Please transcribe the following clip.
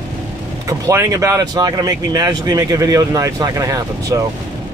Complaining about it's not going to make me magically make a video tonight. It's not going to happen, so.